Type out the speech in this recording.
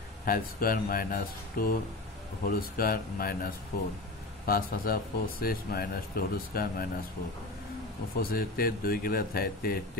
5 square minus 2 whole square minus 4, 5 5 25 minus 2 whole square minus 4। 25-তে 2 গেলে থাকে।